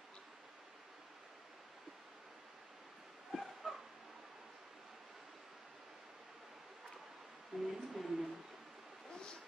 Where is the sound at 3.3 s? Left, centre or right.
Centre.